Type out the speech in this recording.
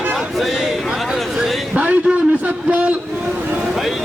Baiju நிசத்பால்.